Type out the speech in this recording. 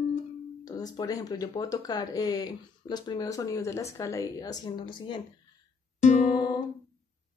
Entonces, por ejemplo, yo puedo tocar los primeros sonidos de la escala y haciendo lo siguiente. Do,